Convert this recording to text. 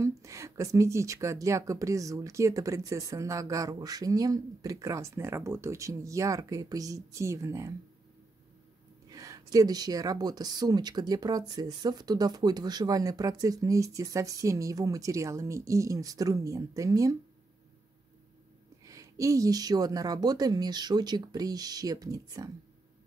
Косметичка для капризульки. Это принцесса на горошине. Прекрасная работа, очень яркая и позитивная. Следующая работа — сумочка для процессов. Туда входит вышивальный процесс вместе со всеми его материалами и инструментами. И еще одна работа — мешочек-прищепница.